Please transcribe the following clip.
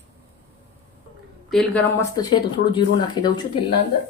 તેલ ગરમ મસ્ત છે તો થોડું જીરું નાખી દઉં છું તેલના અંદર.